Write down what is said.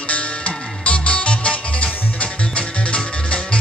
(no speech)